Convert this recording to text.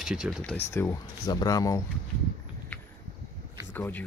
Właściciel tutaj z tyłu za bramą zgodził.